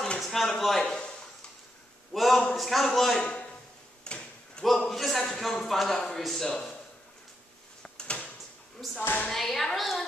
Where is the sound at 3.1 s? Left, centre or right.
Left.